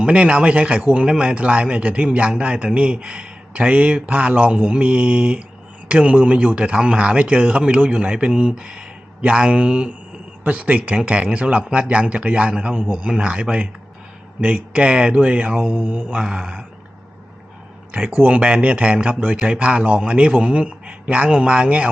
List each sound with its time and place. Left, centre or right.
0.0 s speech: right
16.0 s mantra: centre
18.3 s speech: right